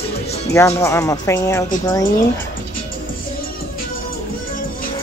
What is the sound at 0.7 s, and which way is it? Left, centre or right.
Speech, centre.